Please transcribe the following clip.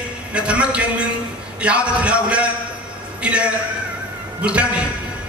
نتمكن من إعادة هؤلاء إلى بلدانهم.